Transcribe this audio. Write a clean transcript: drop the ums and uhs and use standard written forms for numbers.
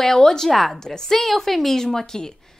É odiado. Sem eufemismo aqui.